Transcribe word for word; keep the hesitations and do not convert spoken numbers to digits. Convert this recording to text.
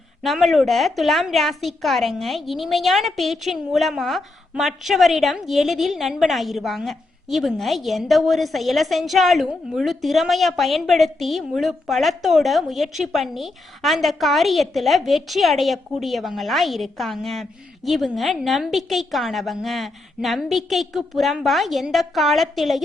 நம்மளோட துலாம் ராசிக்காரங்க இனிமையான பேச்சின் மூலமா மற்றவரிடம் எளிதில் நண்பனாயிருவாங்க. இவங்க எந்த ஒரு செயலை செஞ்சாலும் முழு திறமையை பயன்படுத்தி முழு பலத்தோட முயற்சி பண்ணி அந்த காரியத்துல வெற்றி அடையக்கூடியவங்களா இருக்காங்க. இவங்க நம்பிக்கைக்கானவங்க. நம்பிக்கைக்கு புறம்பா எந்த காலத்திலையும்.